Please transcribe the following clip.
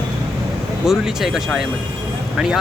बोरिवलीच्या एका शाळेमध्ये. आणि ह्या